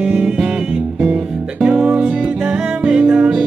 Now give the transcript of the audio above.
妥協してみたり。